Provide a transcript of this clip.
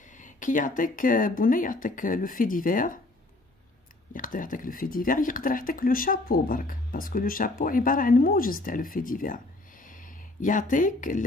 كي يعطيك بني، يعطيك le fait divers، يقدر يعطيك le fait divers، يقدر يعطيك le chapeau برك، parce que le chapeau عبارة عن موجز تاع le fait divers. يعطيك.